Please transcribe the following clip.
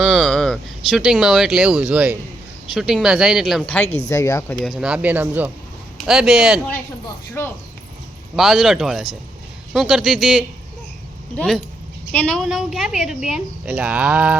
હા, શૂટિંગમાં હોય એટલે એવું જ હોય. શૂટિંગમાં જઈને એટલે આમ થાકી જ જાય આખો દિવસ. અને આ બેન આમ જો, એ બેન બાજરો ઢોળે છે. શું કરતી હતી? લે. તે નવું નવું ક્યાં પહેર્યું બેન? એટલે હા.